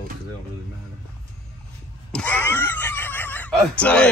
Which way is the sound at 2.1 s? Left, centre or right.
Centre.